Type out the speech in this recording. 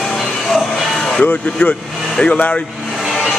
Good, good, good. There you go, Larry.